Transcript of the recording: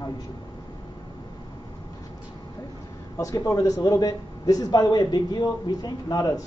How you should work. Okay. I'll skip over this a little bit. This is, by the way, a big deal, we think, not a